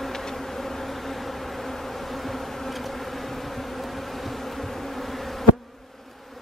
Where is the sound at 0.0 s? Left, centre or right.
Centre.